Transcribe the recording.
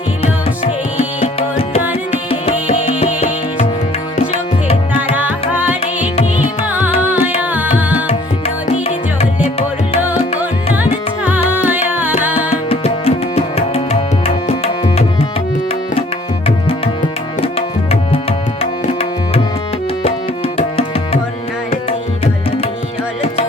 ছিল সেই কন্যার দেশ। দু চোখে তারা হারে কি মায়া, নদীর জলে পড়ল কন্যার ছায়া। কন্যার চিরল বিরল।